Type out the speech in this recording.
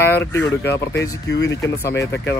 Priority കൊടുക്കുക. പ്രത്യേകിച്ച് ക്യൂവിൽ നിൽക്കുന്ന സമയത്തൊക്കെ.